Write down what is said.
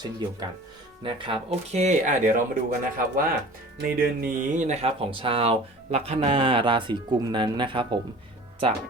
ช่นเดียวกันนะครับโอเคอ่ะเดี๋ยวเรามาดูกันนะครับว่าในเดือนนี้นะครับของชาวลัคนาราศีกุมนั้นนะครับผมจะ